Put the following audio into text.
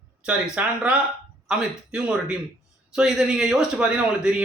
Sorry Sandra Amit இவங்க ஒரு team. So இதை நீங்கள் யோசிச்சு பார்த்தீங்கன்னா உங்களுக்கு தெரியும்.